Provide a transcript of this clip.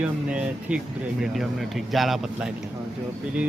ને thick bread. Medium ને ઠીક, જાડા પતલા એટલે. હા, જો પેલી.